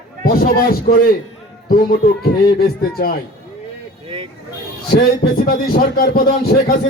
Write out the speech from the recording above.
বসবাস করে দুমুঠো খেয়ে বেচতে চায়। সেই ফেসিবাদী সরকার প্রধান শেখ হাসিনা।